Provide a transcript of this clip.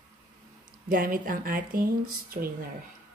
Gamit ang ating strainer.